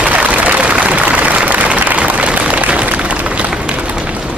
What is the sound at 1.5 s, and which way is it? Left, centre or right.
Applause, right.